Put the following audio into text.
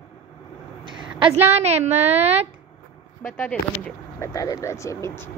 Azlan Ahmad, बता दे दो मुझे, बता दे दो। अच्छे।